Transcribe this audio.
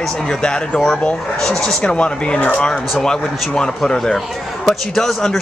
And you're that adorable, she's just going to want to be in your arms, so why wouldn't you want to put her there? But she does understand.